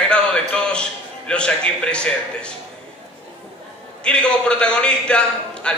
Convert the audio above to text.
Agrado de todos los aquí presentes. Tiene como protagonista al